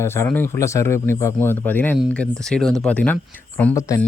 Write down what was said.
Surrounding ஃபுல்லாக survey பண்ணி பார்க்கும்போது வந்து பார்த்திங்கன்னா இங்கே இந்த சைடு வந்து பார்த்திங்கன்னா ரொம்ப தண்ணி.